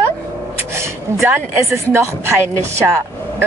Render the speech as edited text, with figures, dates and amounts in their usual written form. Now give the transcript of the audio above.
Dann ist es noch peinlicher.